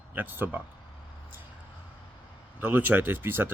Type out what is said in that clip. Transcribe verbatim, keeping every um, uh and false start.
Як собак. Долучайтесь, п'ятдесят.